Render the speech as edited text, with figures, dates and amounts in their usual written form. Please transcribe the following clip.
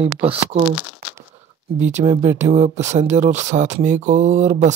बस को बीच में बैठे हुए पैसेंजर और साथ में एक और बस।